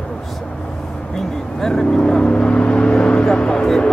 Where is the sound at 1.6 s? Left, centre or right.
Centre.